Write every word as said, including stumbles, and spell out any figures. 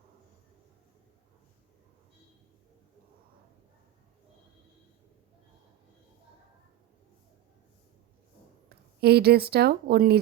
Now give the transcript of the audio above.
এই ড্রেসটাও ওর।